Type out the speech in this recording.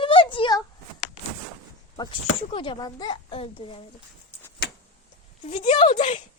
Acıyor. Bak şu kocaman da öldüremedim. Video olacak.